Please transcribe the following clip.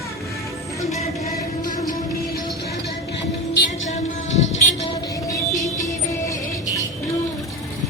ధర్మము నిలుపగ కన్యకమాతగా వెలిసితివే.